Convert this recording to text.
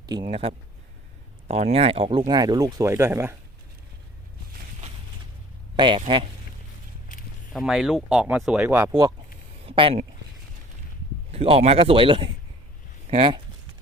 กิ่งนะครับ ตอนง่ายออกลูกง่ายดูลูกสวยด้วยเห็นปะ แปลกแฮะ ทำไมลูกออกมาสวยกว่าพวก แป้น คือออกมาก็สวยเลย นะ